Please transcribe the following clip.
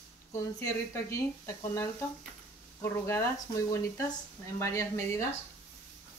Con un cierrito aquí, tacón alto, corrugadas, muy bonitas, en varias medidas.